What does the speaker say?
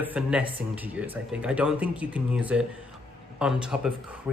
Finessing to use, I think. I don't think you can use it on top of